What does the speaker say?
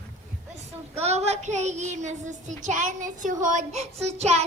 Веселкова країна зустрічає на сьогодні сучасні.